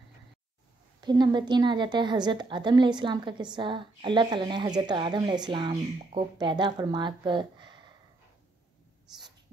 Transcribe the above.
फिर नंबर 3 आ जाता है हज़रत आदम अलैहिस्सलाम का किस्सा। अल्लाह ताला ने हज़रत आदम अलैहिस्सलाम को पैदा फरमा कर।